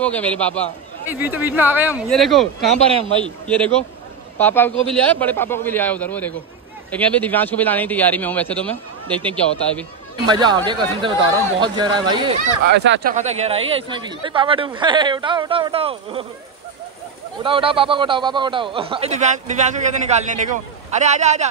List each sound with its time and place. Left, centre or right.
0.0 s a man's voice: centre
1.0 s a man's voice: centre
10.3 s a woman's voice: centre
12.6 s speech: right
13.1 s a woman's voice: right
17.4 s a woman's voice: centre